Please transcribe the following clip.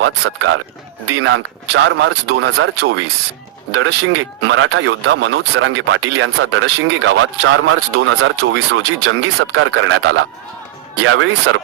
सत्कार. दिनांक 4 मार्च 2024. दडशिंगे. मराठा योद्धा मनोज जरांगे पाटील यांचा दडशिंगे गावात 4 मार्च 2024 रोजी जंगी सत्कार करण्यात आला. यावेळी.